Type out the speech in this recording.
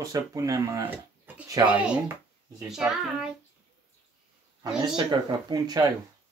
O să punem ceaiul, zic ceai. Amestecă că pun ceaiul.